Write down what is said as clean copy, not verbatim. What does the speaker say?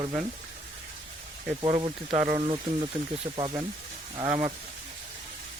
করবেন। এর পরবর্তীতে আরও নতুন নতুন কিছু পাবেন। আর আমার।